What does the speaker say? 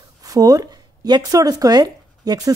4, எக்ஸோட square X.